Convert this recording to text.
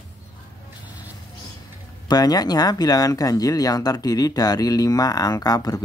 Banyaknya bilangan ganjil yang terdiri dari 5 angka berbeda.